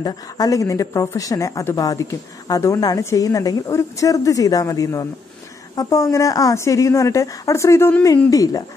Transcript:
അല്ലെങ്കിൽ നിന്റെ പ്രൊഫഷനെ അത് ബാധിക്കും. അതുകൊണ്ടാണ് ചെയ്യുന്നുണ്ടെങ്കിൽ ഒരു ചെറുത് ചെയ്താൽ മതി എന്ന് പറഞ്ഞു. അപ്പോൾ അങ്ങനെ ആ ശരി എന്ന് പറഞ്ഞിട്ട് അവിടെ ശ്രീതു ഒന്നും മിണ്ടിയില്ല.